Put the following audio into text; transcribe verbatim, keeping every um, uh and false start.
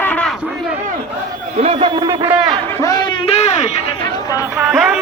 ಇನ್ನೊಂದ್ ಸ್ವಲ್ಪ ಮುಂದೆ ಬಿಡು. ಒಂದು.